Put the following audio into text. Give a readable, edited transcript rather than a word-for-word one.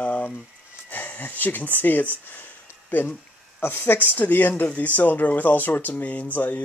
As you can see, it's been affixed to the end of the cylinder with all sorts of means. I